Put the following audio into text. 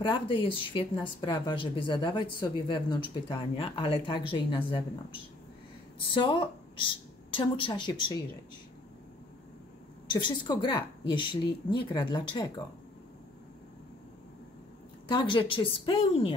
Naprawdę jest świetna sprawa, żeby zadawać sobie wewnątrz pytania, ale także i na zewnątrz. Czemu trzeba się przyjrzeć? Czy wszystko gra? Jeśli nie gra, dlaczego? Także czy spełnia